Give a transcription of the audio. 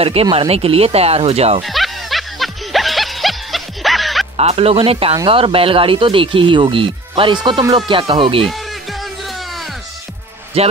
करके मरने के लिए तैयार हो जाओ। आप लोगों ने टांगा और बैलगाड़ी तो देखी ही होगी, पर इसको तुम लोग क्या कहोगे? जब